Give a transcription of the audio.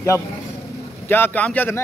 क्या काम क्या करना है?